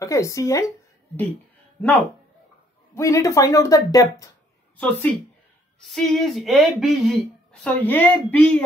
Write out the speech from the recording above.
Okay, C and D. Now we need to find out the depth. So C is ABE. So AB.